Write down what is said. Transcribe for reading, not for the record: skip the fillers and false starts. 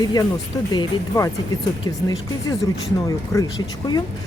99, 20% знижкою зі зручною кришечкою.